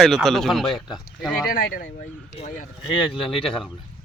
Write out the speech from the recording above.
এলো তাহলে। খান ভাই একটা। এটা না, এটা নাই ভাই। এই আসলেন, এটা খারাপ না।